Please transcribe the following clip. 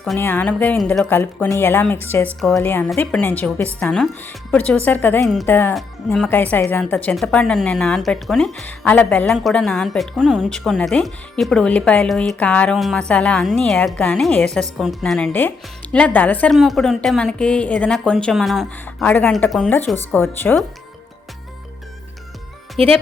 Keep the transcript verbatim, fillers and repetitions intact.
కొని ఆనపకాయ ఇందులో కలుపుకొని ఎలా మిక్స్ చేసుకోవాలి అన్నది ఇప్పుడు నేను చూపిస్తాను. ఇప్పుడు చూసారు కదా, ఇంత నిమ్మకాయ సైజ్ అంత చింతపండుని నేను నానబెట్టుకొని అలా బెల్లం కూడా నానబెట్టుకుని ఉంచుకున్నది. ఇప్పుడు ఉల్లిపాయలు, ఈ కారం, మసాలా అన్నీ ఏగగానే వేసేసుకుంటున్నానండి. ఇలా దలసరి మూకుడు ఉంటే మనకి ఏదైనా కొంచెం మనం అడుగంటకుండా చూసుకోవచ్చు. ఇదే.